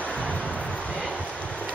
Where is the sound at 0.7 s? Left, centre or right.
Left.